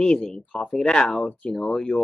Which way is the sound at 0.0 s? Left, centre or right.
Centre.